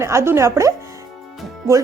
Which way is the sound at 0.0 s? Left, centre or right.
Right.